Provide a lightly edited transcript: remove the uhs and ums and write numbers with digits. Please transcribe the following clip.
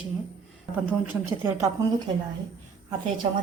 आपण 2 चमचे तेल टाकून घेतलेलं आहे. आता याच्यामध्ये.